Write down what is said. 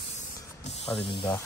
هذه من داخل.